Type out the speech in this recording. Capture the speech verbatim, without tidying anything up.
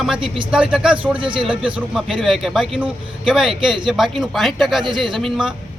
માંથી પિસ્તાળીસ ટકા છોડ જે છે એ લભ્ય સ્વરૂપમાં ફેરવાય કે બાકીનું કહેવાય કે જે બાકીનું પાંઠ ટકા જે છે એ જમીનમાં.